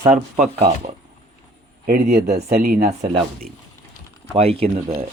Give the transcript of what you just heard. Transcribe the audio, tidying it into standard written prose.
സർപ്പക്കാവ്. എഴുതിയത് സലീന സലാവുദ്ദീൻ. വായിക്കുന്നത്